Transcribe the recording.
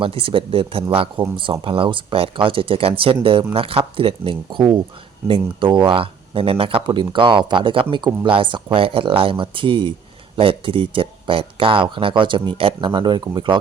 วันที่ 11 เดือนธันวาคม 2568 ก็จะเจอกันเช่นเดิมนะครับที่เด็ด 1 คู่ 1 ตัวในนั้นนะครับก่อนอื่นก็ฝากด้วยครับมีกลุ่มไลน์สแควร์ add ไลน์มาที่ไลน์ทีดี789ข้างหน้าก็จะมีแอดนำมาด้วยในกลุ่มวิเคราะห์